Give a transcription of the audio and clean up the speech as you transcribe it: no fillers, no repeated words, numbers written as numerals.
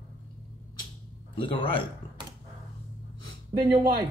Looking right. Than your wife.